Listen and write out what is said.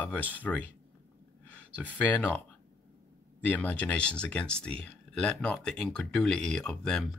Verse 3. So fear not the imaginations against thee. Let not the incredulity of them